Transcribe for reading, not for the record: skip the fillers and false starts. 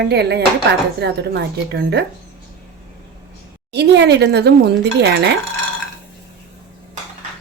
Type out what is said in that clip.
എല്ലാം ഞാൻ പാത്രത്തിനകത്തോട്ട് മാറ്റിയിട്ടുണ്ട്. ഇനി ഞാൻ ഇടുന്നത് മുന്തിരിയാണ്.